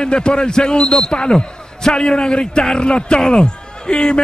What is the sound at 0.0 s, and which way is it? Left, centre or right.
A man's voice, left.